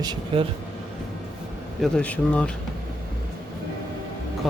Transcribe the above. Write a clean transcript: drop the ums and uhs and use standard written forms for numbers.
Şeker ya da şunlar.